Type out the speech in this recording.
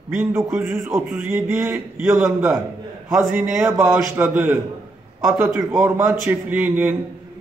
1937 yılında hazineye bağışladığı Atatürk Orman Çiftliği'nin